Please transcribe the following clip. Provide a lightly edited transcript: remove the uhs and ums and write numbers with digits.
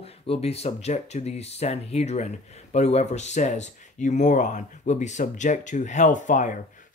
will be subject to the Sanhedrin, but whoever says, "You moron," will be subject to hellfire.